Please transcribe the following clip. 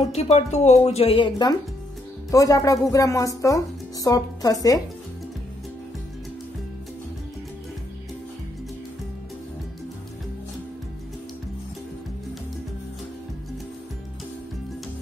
મુઠ્ઠી પડતું હોવું જોઈએ એકદમ, તો જ આપણા ઘૂઘરા મસ્ત સોફ્ટ થશે.